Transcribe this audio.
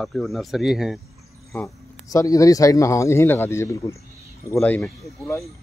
आपकी नर्सरी है। हाँ सर, इधर ही साइड में, हाँ यहीं लगा दीजिए, बिल्कुल गोलाई में। गोलाई।